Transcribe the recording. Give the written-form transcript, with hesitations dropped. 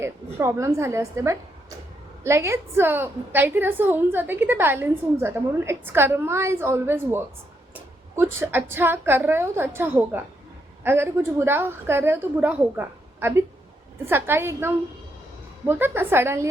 Problem झाले असते, but लगेच काहीतरी असं होऊन जातं की ते बॅलन्स होऊन जातं. म्हणून it's karma is always works. कुछ अच्छा कर रहे हो तो अच्छा होगा, अगर कुछ बुरा कर रहे हो तो बुरा होगा. अभी सकाळी एकदम बोलतात ना, सडनली.